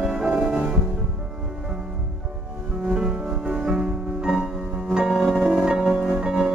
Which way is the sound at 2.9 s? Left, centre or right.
Centre.